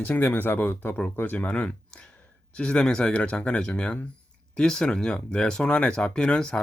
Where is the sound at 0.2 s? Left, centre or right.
Left.